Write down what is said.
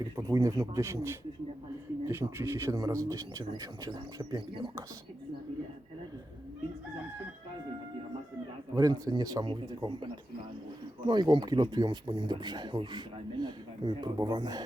Czyli podwójny wnuk 10, 10,37 razy 10,77. Przepiękny okaz. W ręce niesamowity gołąbek. No i gołąbki lotują z nim dobrze, już wypróbowane.